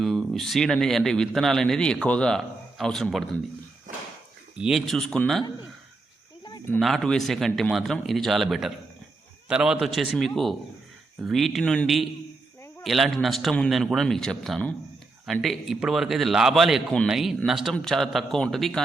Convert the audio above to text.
Seed అనేది అంటే విత్తనాలు అనేది ఎక్కువగా అవసరం పడుతుంది. ఏది చూసుకున్నా నాటు వేసే కంటే మాత్రం ఇది చాలా బెటర్. తర్వాత వచ్చేసి మీకు వీటి నుండి ఎలాంటి నష్టం ఉందని కూడా మీకు చెప్తాను. అంటే ఇప్పటివరకు అయితే లాభాలు ఎక్కువ ఉన్నాయి, నష్టం చాలా తక్కువ ఉంటుంది.